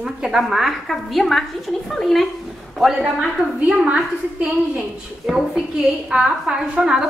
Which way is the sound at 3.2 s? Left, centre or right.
Centre.